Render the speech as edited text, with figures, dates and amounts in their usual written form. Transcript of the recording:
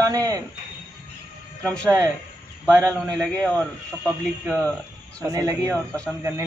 गाने क्रमशः वायरल होने लगे और सब पब्लिक सुनने लगी और पसंद करने।